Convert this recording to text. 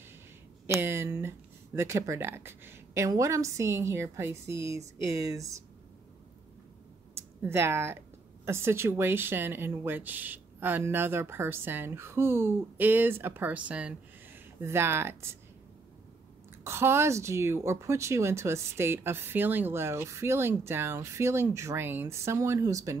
in the Kipper deck. And what I'm seeing here, Pisces, is that a situation in which another person who is a person that caused you or put you into a state of feeling low, feeling down, feeling drained, someone who's been